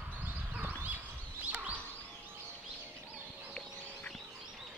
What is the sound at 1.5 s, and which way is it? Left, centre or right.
Turkey, right.